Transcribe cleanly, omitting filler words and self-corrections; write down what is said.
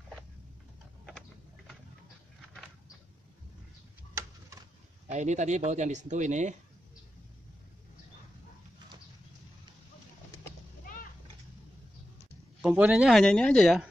Nah, ini tadi baut yang disentuh ini. Komponennya hanya ini aja ya.